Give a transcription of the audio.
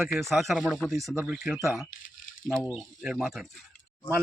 ಸಹಕಾರ ಮಾಡೋಕ್ಕಂತ ಈ ಸಂದರ್ಭದಲ್ಲಿ ಕೇಳ್ತಾ ನಾವು ಎರಡು ಮಾತಾಡ್ತೀವಿ.